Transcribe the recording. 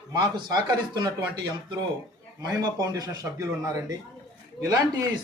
మాకు సహకరిస్తున్నటువంటి ఎంతో మహిమ ఫౌండేషన్ సభ్యులు ఉన్నారండి. ఇలాంటి.